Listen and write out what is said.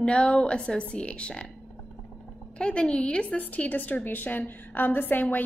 No association. Okay, then you use this t-distribution the same way.